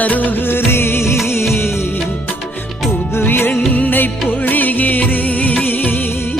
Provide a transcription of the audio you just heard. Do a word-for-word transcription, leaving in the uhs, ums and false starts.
தருகிறீ, புது எண்ணெய் பொழிகிறீ.